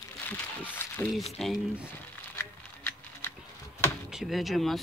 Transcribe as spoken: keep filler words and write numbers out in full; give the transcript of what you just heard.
Squeeze things. Two bedroom.